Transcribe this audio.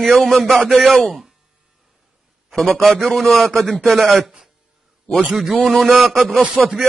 يوما بعد يوم، فمقابرنا قد امتلأت وسجوننا قد غصت.